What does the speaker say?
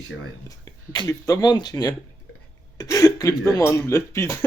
Кліптоман чи ні? Кліптоман, блядь, піде.